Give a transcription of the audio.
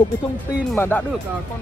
Một cái thông tin mà đã được con.